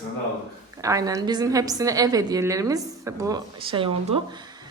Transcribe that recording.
Aldık. Aynen, bizim hepsini ev hediyelerimiz bu şey oldu.